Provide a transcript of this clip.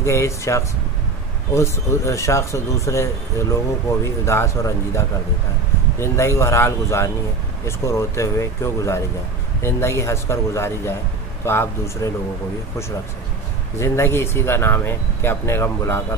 क्योंकि उस शख्स दूसरे लोगों को भी उदास और रंजीदा कर देता है। ज़िंदगी बहरहाल गुजारनी है, इसको रोते हुए क्यों गुजारी जाए। ज़िंदगी हंसकर गुजारी जाए तो आप दूसरे लोगों को भी खुश रख सकते हैं। ज़िंदगी इसी का नाम है कि अपने गम भुलाकर।